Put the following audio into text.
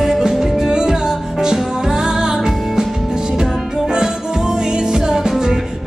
우리 뚫어져라 다시 감동하고 있어. 굳이.